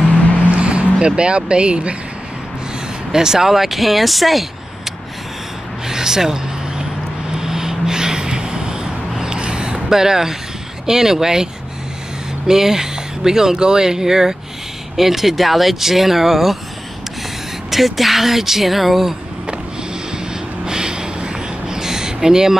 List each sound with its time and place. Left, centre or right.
0.6 s vehicle: right
0.9 s speech: right
3.1 s speech: centre
5.9 s speech: centre
7.2 s gasp: centre
9.2 s a sound: right
10.9 s speech: centre
12.4 s speech: centre
17.6 s speech: centre
20.6 s a sound: centre